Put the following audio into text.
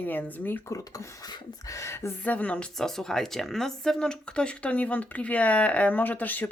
Pieniędzmi, krótko mówiąc. Z zewnątrz co, słuchajcie? No z zewnątrz ktoś, kto niewątpliwie może też się